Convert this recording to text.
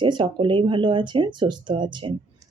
সকলেই ভালো আছেন, সুস্থ আছেন।